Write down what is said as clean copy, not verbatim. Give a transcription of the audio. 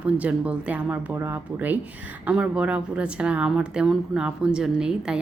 আপনজন বলতে আমার বড় আপুরাই। আমার বড় আপুরা ছাড়া আমার তেমন কোনো আপনজন নেই, তাই।